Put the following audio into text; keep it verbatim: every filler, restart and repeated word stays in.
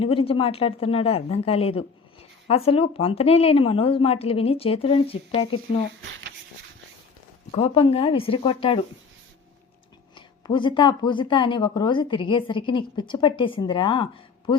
గురించి మాట్లాడుతున్నాడో అర్థం కాలేదు. అసలు పొంతనే లేని మనోజ్ మాటలు విని చేతిలోని చిప్ ప్యాకెట్ను కోపంగా విసిరికొట్టాడు. పూజిత పూజిత అని ఒకరోజు తిరిగేసరికి నీకు పిచ్చి పట్టేసిందిరా.